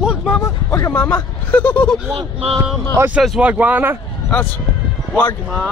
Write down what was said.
Wagamama. Wagamama. Wagamama. I says Wagamama. That's Wag.